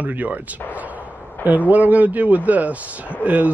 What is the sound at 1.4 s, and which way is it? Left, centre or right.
Speech, right.